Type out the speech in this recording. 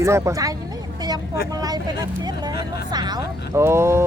แรกปะ ใจนี่เตรียมพวงมาลัยเป็นอาทิตย์เลยให้ลูกสาว โอ้